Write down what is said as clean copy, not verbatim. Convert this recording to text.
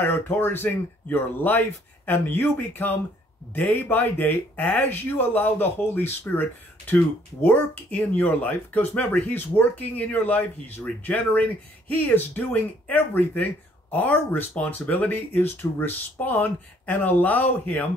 Prioritizing your life, and you become day by day as you allow the Holy Spirit to work in your life. Because remember, He's working in your life. He's regenerating. He is doing everything. Our responsibility is to respond and allow Him.